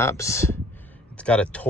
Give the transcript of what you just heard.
It's got a